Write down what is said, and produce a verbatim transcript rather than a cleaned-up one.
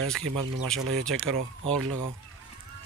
कीमत में माशाल्लाह। ये चेक करो और लगाओ।